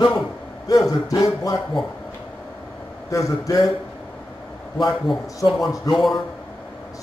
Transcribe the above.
Gentlemen, there's a dead black woman. There's a dead black woman, someone's daughter,